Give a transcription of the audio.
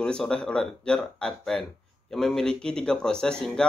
Ditulis oleh Roger Apen yang memiliki tiga proses hingga